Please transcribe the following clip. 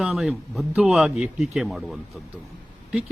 ಬದ್ಧವಾಗಿ ಟೀಕೆ ಮಾಡುವಂಥದ್ದು. ಟೀಕೆ.